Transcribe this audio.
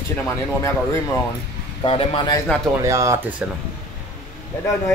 You know, man, you know me I go rim round. Because the man is not only an artist, you know. You don't know.